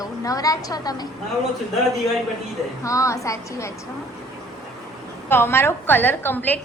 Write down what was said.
નવરા જ છો તમે? નવરો છું, દર દિવાળી પતી જાય. હા, સાચી વાત છે હો. તો અમારો કલર કમ્પ્લીટ.